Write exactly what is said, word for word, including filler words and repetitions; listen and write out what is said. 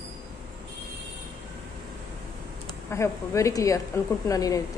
I hope very clear అనుకుంటున్నాను నేనైతే.